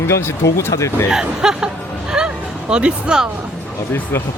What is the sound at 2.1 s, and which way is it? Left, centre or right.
Music, centre.